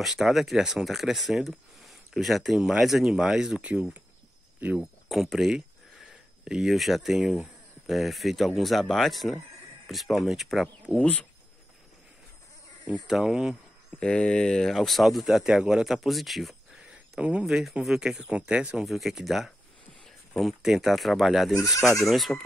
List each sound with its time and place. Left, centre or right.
0.0 s speech: centre
4.6 s speech: right
5.0 s speech: centre
13.0 s speech: centre
13.9 s speech: centre
14.8 s speech: centre
15.5 s speech: centre
15.8 s speech: centre
17.2 s speech: centre
18.9 s speech: centre